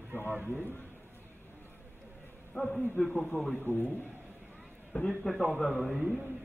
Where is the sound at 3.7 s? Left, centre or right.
Left.